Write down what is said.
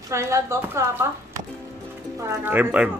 Traen las dos capas para cada persona.